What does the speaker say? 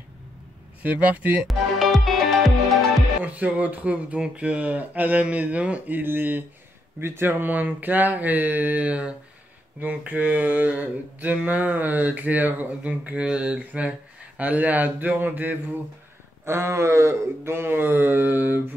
C'est parti. On se retrouve donc à la maison, il est 8h moins le quart et donc demain je vais aller à deux rendez-vous. Un dont